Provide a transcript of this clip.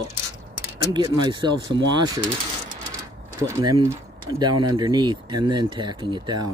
I'm getting myself some washers, putting them down underneath and then tacking it down.